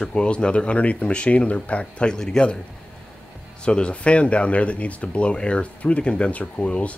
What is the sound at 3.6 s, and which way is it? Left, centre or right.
Speech, centre.